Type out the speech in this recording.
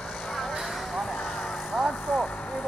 Hansko!